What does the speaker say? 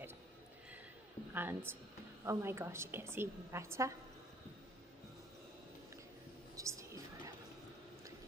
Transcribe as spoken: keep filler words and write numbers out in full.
And oh my gosh, it gets even better. Just here for a